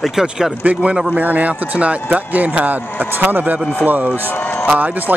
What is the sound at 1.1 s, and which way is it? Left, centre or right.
A man's voice, right.